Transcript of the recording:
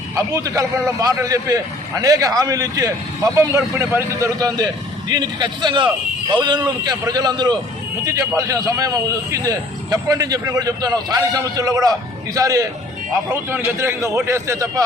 అభూత కల్పనలో మాటలు చెప్పి అనేక హామీలు ఇచ్చి పబ్బం గడుపుకునే పరిస్థితి జరుగుతుంది. దీనికి ఖచ్చితంగా బహుజనులు, ముఖ్య ప్రజలందరూ బుద్ధి చెప్పాల్సిన సమయం వచ్చింది. చెప్పండి అని చెప్పిన కూడా చెప్తున్నాం. స్థానిక సమస్యల్లో కూడా ఈసారి ఆ ప్రభుత్వానికి వ్యతిరేకంగా ఓటేస్తే తప్ప.